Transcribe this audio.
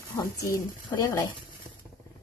หอมจีนเขาเรียกอะไร